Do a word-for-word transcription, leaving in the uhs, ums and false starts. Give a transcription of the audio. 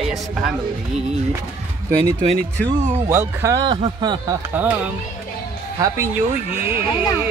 Yes, family. twenty twenty-two, welcome! Happy New Year!